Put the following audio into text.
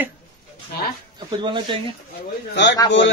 हाँ? आप कुछ बोलना चाहेंगे? बोल।